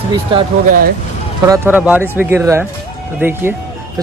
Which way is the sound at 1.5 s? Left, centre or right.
Centre.